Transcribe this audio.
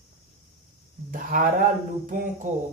धारा लूपों को।